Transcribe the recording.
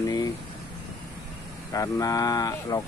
Ini karena.